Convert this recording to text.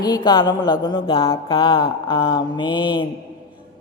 అంగీకారములగునుగాక. ఆమేన్.